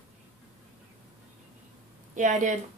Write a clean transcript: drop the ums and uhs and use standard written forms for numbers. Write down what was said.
Yeah, I did.